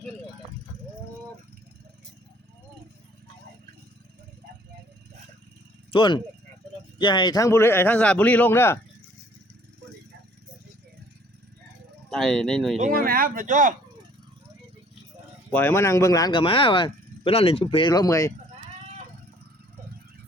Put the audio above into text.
ส่วน อย่าให้ทางบุรี ไอ้ทางสระบุรีลงเด้อ ไอ้ในหน่วย ลงมาไหมครับ พระเจ้า ปล่อยมานั่งเบิ่งหลานก็มาว่า ไปนอนเล่นชุบเปเราเมื่อย